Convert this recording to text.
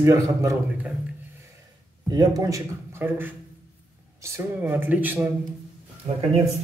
Сверходнородный камень. Япончик хорош. Все отлично. Наконец-то.